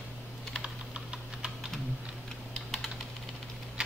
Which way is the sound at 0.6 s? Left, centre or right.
Centre.